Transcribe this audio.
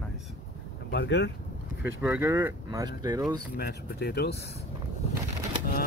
Nice. Burger. Fish burger, mashed potatoes. Mashed potatoes.